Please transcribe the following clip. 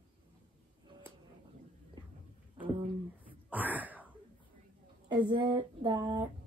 Is it that